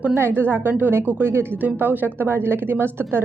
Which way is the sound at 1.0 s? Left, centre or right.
Right.